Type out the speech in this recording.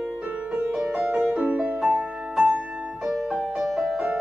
(no speech)